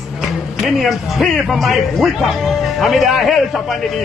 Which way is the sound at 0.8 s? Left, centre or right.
Centre.